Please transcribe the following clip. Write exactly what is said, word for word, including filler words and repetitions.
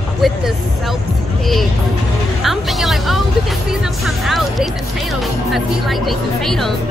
With the Celtics. I'm thinking like, oh, we can see them come out. Jayson Tatum, because he like Jayson Tatum.